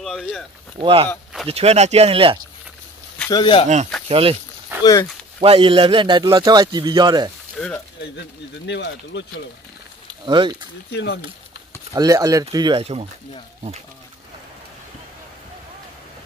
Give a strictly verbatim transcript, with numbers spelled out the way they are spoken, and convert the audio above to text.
哇，你穿哪件的嘞？穿的。嗯，穿嘞。喂，我一来来来老吃我几比较的。呃，你你那晚都落去了吧？哎。你听到没？啊来啊来对对什么？嗯。